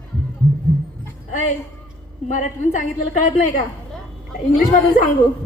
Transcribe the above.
अय, मराठीतून सांगितलेलं कळत नाही का? इंग्लिशमधून सांगू?